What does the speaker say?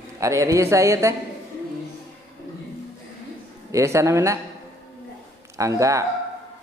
Ari Risa ieu teh. Ieu sanamina? Angga.